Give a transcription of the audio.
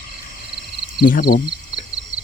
นี่ครับผม